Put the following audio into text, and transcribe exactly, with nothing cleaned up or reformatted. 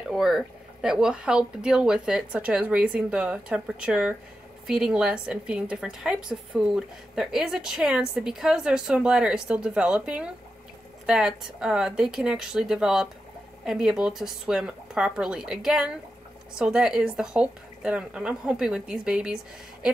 Or that will help deal with it, such as raising the temperature, feeding less, and feeding different types of food, there is a chance that because their swim bladder is still developing, that uh, they can actually develop and be able to swim properly again. So that is the hope that I'm, I'm hoping with these babies. If